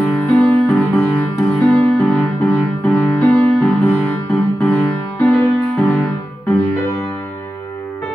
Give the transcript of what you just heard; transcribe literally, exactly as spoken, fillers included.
(no speech)